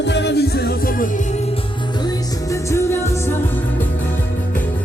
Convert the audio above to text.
주세요, 선물.